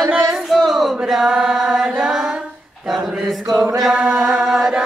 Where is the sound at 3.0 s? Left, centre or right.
Centre.